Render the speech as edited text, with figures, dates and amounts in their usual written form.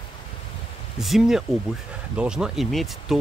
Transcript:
Зимняя обувь должна иметь